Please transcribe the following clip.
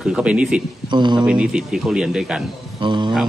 คือเขาเป็นนิสิตเขาเป็นนิสิตที่เขาเรียนด้วยกัน ครับ